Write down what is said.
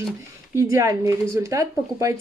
Идеальный результат. Покупайте.